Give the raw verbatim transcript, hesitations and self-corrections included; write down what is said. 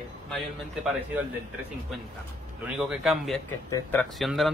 Mayormente parecido al del trescientos cincuenta. Lo único que cambia es que este es tracción delantera.